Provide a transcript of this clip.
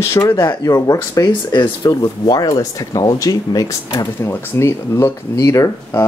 Ensure that your workspace is filled with wireless technology, makes everything look neater.